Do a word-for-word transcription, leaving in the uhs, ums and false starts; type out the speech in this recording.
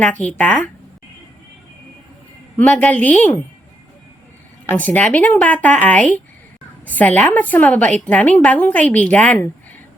Nakita? Magaling! Ang sinabi ng bata ay, "Salamat sa mababait naming bagong kaibigan."